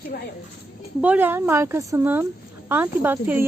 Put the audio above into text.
Borel markasının antibakteriyel.